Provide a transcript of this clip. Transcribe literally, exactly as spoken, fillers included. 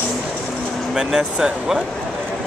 Menesa, what?